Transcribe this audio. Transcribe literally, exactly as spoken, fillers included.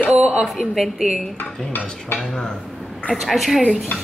O of inventing. Then you must try lah. I, I try already.